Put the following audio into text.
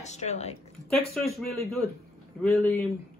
Texture like? Texture is really good. Really.